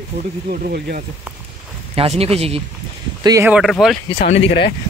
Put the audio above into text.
Photo खींचो waterfall के यहाँ से, यहाँ से नहीं खींचेगी। तो ये है वाटरफॉल, ये सामने दिख रहा है।